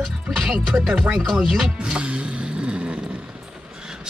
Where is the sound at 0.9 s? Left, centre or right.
Right.